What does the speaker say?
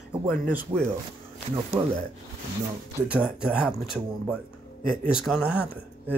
It wasn't this will, you know, for that, you know, to happen to him, but it's gonna happen.